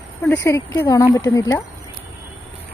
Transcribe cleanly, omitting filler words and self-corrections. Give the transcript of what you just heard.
അതുകൊണ്ട് ശരിക്കും കാണാൻ പറ്റുന്നില്ല.